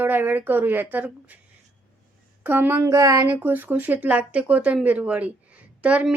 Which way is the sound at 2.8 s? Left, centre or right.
Right.